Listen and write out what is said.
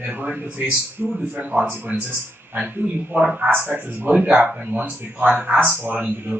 They are going to face two different consequences and two important aspects is going to happen once Bitcoin has fallen below.